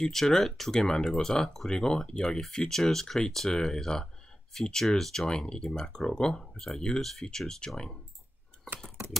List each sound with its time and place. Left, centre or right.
0.0 s speech: centre